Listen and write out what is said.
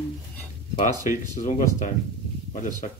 Faça aí que vocês vão gostar. Olha só.